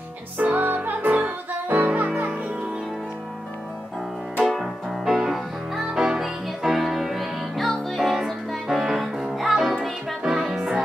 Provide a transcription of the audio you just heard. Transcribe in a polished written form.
And soar onto the light. I will be here through the rain, over hills and back again. I will be right by your side.